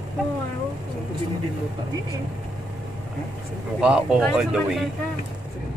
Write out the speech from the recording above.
Oo, ewan ko. Gusto mo dito? Mukha ko all the way.